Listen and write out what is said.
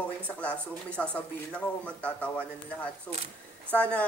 Sa classroom, may sasabihin lang ako, magtatawanan lahat. So, sana.